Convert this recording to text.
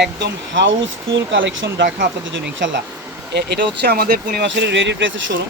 একদম Housefull collection রাখা আপনাদের জন্য ইনশাল্লাহ। এটা হচ্ছে আমাদের পূর্ণিমাসের রেডি ড্রেসের শোরুম।